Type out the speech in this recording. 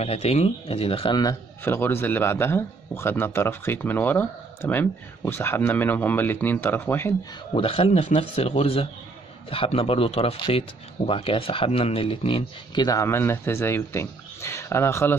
نعملها تاني. ادي دخلنا في الغرزة اللي بعدها وخدنا طرف خيط من ورا، تمام، وسحبنا منهم هما الاتنين طرف واحد، ودخلنا في نفس الغرزة سحبنا برضو طرف خيط، وبعد كده سحبنا من الاتنين، كده عملنا تزايد تاني. أنا هخلص.